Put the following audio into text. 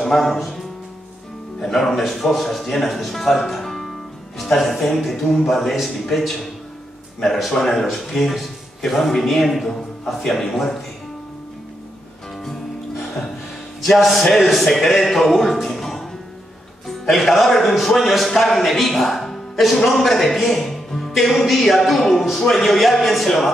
Manos, enormes fosas llenas de su falta. Esta yacente tumba le es mi pecho, me resuenan los pies que van viniendo hacia mi muerte. Ya sé el secreto último. El cadáver de un sueño es carne viva, es un hombre de pie que un día tuvo un sueño y alguien se lo mató.